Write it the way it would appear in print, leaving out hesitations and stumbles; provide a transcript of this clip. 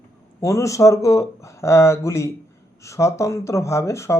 অনুসর্গগুলি স্বতন্ত্রভাবে সব।